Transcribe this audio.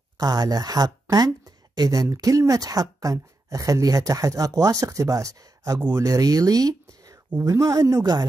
قال حقا. إذا كلمة حقا أخليها تحت أقواس اقتباس، أقول really. وبما أنه قال.